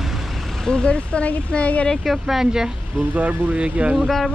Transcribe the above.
Bulgaristan'a gitmeye gerek yok bence. Bulgar buraya gelmiş. Bulgar.